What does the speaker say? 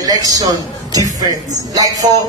Ilɛkshɔn difrɛn. Lɛk fɔ